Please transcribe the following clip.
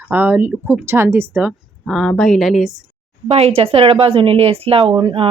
खूप छान दिसतं बाहीला लेस. बाहीच्या सरळ बाजूने लेस लावून.